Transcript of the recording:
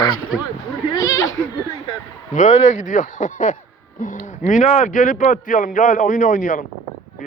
Böyle gidiyor. Mina gelip atlayalım, gel oyun oynayalım.